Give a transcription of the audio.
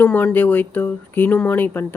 મોણ દેવું હોય તો ઘીનું મોણ પણ.